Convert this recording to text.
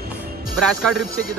Brass का drip से किधर?